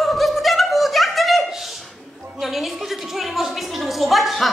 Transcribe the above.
Господина, полудяхте ли? Нали не искаш да те чуя или може би искаш да му се обадиш?